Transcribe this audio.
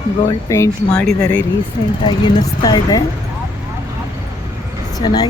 Gold paint ಮಾಡಿದ್ದಾರೆ ರೀಸೆಂಟಾಗಿ ಅನ್ನಿಸ್ತಾ ಇದೆ. ಚೆನ್ನಾಗಿ.